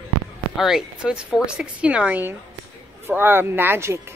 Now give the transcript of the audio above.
All right, so it's $4.69 for a magic.